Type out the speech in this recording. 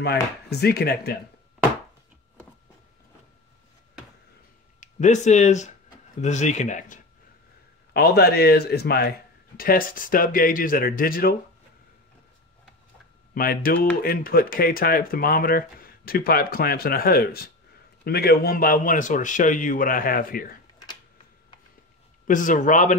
My ZConnect in. This is the ZConnect. All that is is my test stub gauges that are digital, my dual input K-type thermometer, two pipe clamps, and a hose. Let me go one by one and sort of show you what I have here. This is a Robin.